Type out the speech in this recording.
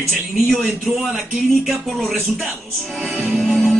Chalinillo entró a la clínica por los resultados.